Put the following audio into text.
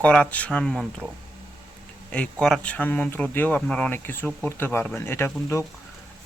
করাত শান মন্ত্র। এই করাত শান মন্ত্র দিয়েও আপনারা অনেক কিছু করতে পারবেন। এটা কিন্তু।